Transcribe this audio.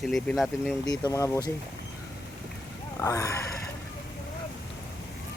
Silipin natin yung dito, mga bossing. Ah.